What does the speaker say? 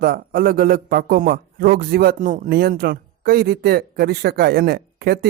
અલગ અલગ પાકોમાં રોગ જીવાતનું નિયંત્રણ કઈ રીતે કરી શકાય અને ખેતી.